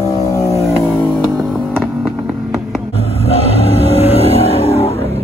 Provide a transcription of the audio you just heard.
(no speech)